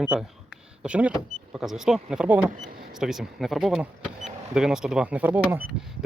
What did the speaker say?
Вмикаю товщиномір, показую: 100 не фарбовано, 108 не фарбовано, 92 не фарбовано.